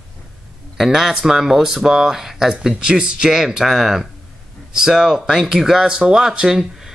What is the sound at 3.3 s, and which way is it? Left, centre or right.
Speech, centre.